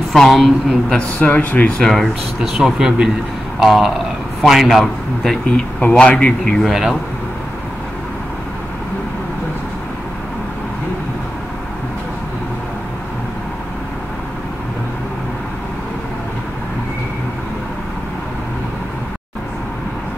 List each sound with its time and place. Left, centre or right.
0.1 s a man's voice: centre
0.9 s speech: left
1.8 s a man's voice: centre
2.5 s a man's voice: centre
5.8 s speech: centre
6.7 s speech: centre